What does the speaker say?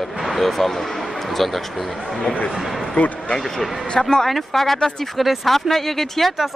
Fahren wir und Sonntag spielen wir. Okay, gut, Dankeschön. Ich habe noch eine Frage. Hat das die Friedrichshafener irritiert, dass